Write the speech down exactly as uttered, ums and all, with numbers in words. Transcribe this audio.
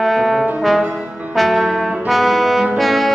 (no speech)